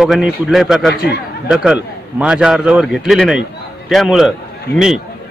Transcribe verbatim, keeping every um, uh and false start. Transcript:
दोघांनी कुठल्याही प्रकारची दखल माझ्या अर्जावर घेतलेली नाही. त्यामुळं मी.